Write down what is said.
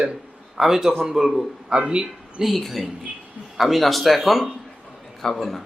আমি তখন বলবো আভি নেহি খায়েঙ্গে, আমি নাস্তা এখন খাবো না।